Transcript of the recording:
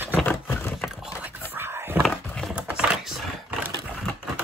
Or like fried. Say so.